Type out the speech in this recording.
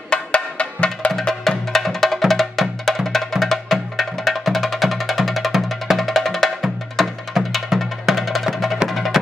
(no speech)